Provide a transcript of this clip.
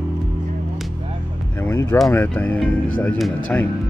And when you're driving that thing, it's like you're in a tank.